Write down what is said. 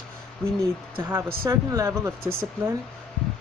We need to have a certain level of discipline.